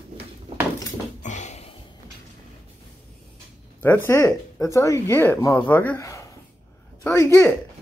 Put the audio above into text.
That's it. That's all you get, motherfucker. That's all you get.